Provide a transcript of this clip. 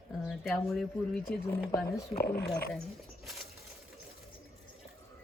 त्यामुळे पूर्वीचे जुने पानं सुकून जात आहेत.